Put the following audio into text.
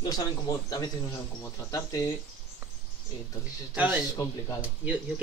No saben cómo, a veces no saben cómo tratarte. Entonces esto es complicado. Yo.